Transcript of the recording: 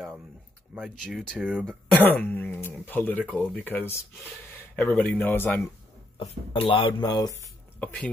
My JewTube political, because everybody knows I'm a loudmouth,